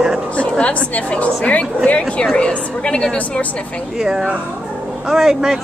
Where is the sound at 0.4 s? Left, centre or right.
Left.